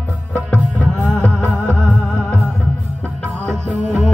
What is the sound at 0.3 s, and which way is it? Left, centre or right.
Music, centre.